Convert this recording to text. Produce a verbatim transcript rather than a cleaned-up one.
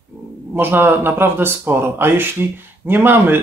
Można naprawdę sporo. A jeśli nie mamy